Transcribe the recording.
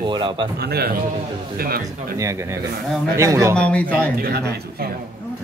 我老爸啊，那个，另外一个，来，我们来看一下猫咪眨眼睛。